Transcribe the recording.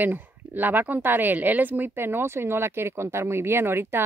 Bueno, la va a contar él. Él es muy penoso y no la quiere contar muy bien. Ahorita.